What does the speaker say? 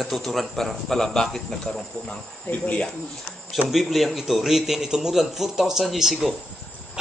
Natuturan pala bakit nagkaroon po ng Biblia. So, ang Biblia ito, written ito more than 4,000 years ago.